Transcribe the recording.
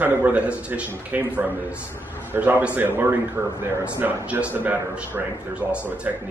Kind of where the hesitation came from is there's obviously a learning curve there. It's not just a matter of strength. There's also a technique.